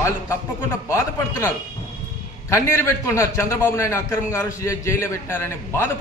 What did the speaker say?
వాళ్ళు తప్పకుండా బాధపడుతున్నారు, కన్నీరు పెట్టుకుంటున్నారు. చంద్రబాబు నాయుడు అక్రమంగా అరెస్ట్ చేసి జైల్లో పెట్టినారని బాధ.